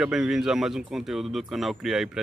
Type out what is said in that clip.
Bem-vindos a mais um conteúdo do canal Criar e.